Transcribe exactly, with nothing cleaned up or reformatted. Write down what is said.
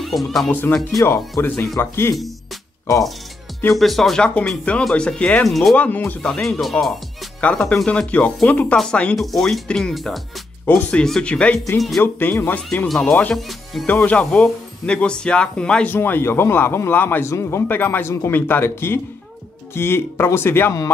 Como tá mostrando aqui, ó. Por exemplo, aqui, ó, tem o pessoal já comentando, ó, isso aqui é no anúncio, tá vendo? Ó, o cara tá perguntando aqui, ó, quanto tá saindo o i trinta? Ou seja, se eu tiver i trinta e eu tenho, nós temos na loja, então eu já vou negociar com mais um aí, ó. Vamos lá, vamos lá, mais um. Vamos pegar mais um comentário aqui, que pra você ver a